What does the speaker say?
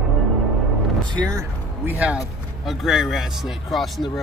Here we have a gray rat snake crossing the road.